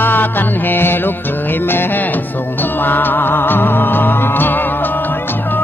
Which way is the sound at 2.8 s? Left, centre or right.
Left.